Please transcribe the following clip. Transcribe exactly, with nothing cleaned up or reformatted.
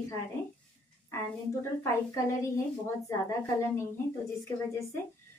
दिखा रहे हैं। And in total five colour ही है, बहुत ज़्यादा कलर नहीं है, तो जिसके वजह से।